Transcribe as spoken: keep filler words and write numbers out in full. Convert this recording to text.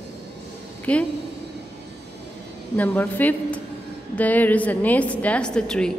Okay. Number fifth, there is a nest dash the tree.